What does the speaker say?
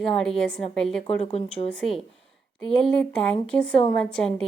అడిగేసిన పెళ్లి కొడుకుని చూసి, "Really thank you so much అండి.